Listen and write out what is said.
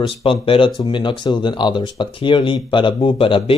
Respond better to minoxidil than others, but clearly, bada boo, bada bing.